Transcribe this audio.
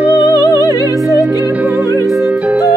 나의 손길 볼수.